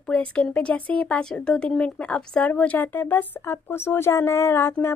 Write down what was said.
पूरे स्किन पे। जैसे ये 2-3 मिनट में ऑब्जर्व हो जाता है, बस आपको सो जाना है। रात में।